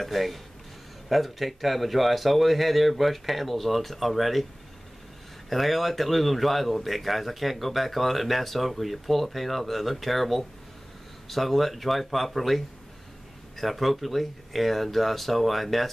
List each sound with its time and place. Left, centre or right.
0.0 s speech: centre
5.5 s speech: centre